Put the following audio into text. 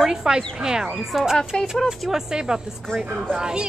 45 pounds. So, Faith, what else do you want to say about this great little guy? He